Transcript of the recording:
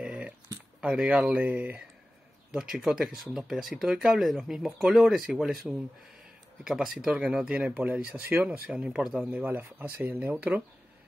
Agregarle dos chicotes que son dos pedacitos de cable de los mismos colores. Igual es un capacitor que no tiene polarización, o sea, no importa dónde va la fase y el neutro.